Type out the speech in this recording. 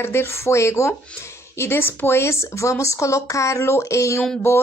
Del fuego e depois vamos colocá-lo em um.